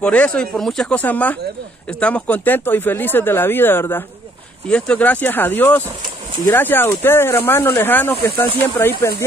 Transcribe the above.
Por eso y por muchas cosas más, estamos contentos y felices de la vida, ¿verdad? Y esto es gracias a Dios y gracias a ustedes, hermanos lejanos, que están siempre ahí pendientes.